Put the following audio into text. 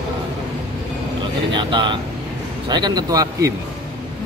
Kalau ternyata saya kan ketua KIM.